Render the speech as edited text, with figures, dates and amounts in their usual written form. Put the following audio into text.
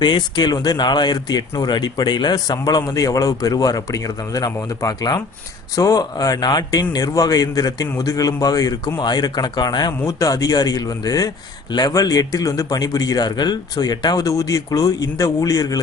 Pay scale வந்து 4800 அடிப்படையில் சம்பளம் வந்து எவ்வளவு பெறுவார் அப்படிங்கிறத வந்து நம்ம வந்து பார்க்கலாம். ஸோ நாட்டின் நிர்வாக இயந்திரத்தின் முதுகெலும்பாக இருக்கும் ஆயிரக்கணக்கான மூத்த அதிகாரிகள் வந்து லெவல் 8 வந்து பணிபுரிகிறார்கள். ஸோ 8வது ஊதியக்குழு இந்த ஊழியர்களுக்கு.